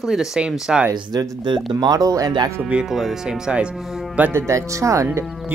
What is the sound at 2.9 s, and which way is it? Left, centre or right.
Speech, centre.